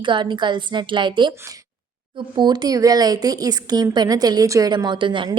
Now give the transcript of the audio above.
గారిని కలిసినట్లయితే పూర్తి వివరాలు అయితే ఈ స్కీమ్ పైన తెలియజేయడం అవుతుందండి.